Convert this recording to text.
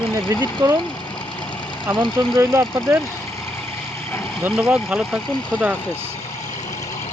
Visit করুন, আমন্ত্রণ রইল আপনাদের। ধন্যবাদ, ভালো থাকুন, খোদা হাফেজ।